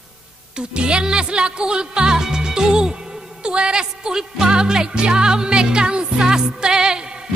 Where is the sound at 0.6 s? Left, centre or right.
Right.